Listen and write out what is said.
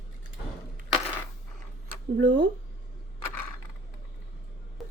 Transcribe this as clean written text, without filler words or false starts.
Blue.